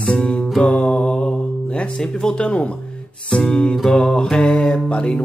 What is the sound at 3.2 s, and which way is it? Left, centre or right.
Speech, centre.